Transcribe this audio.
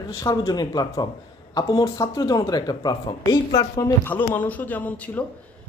একটা সার্বজনীন প্ল্যাটফর্ম, আপামর ছাত্র জনতার একটা প্ল্যাটফর্ম। এই প্ল্যাটফর্মে ভালো মানুষও যেমন ছিল,